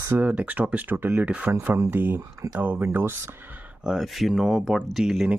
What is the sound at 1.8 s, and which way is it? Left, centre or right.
Speech, right.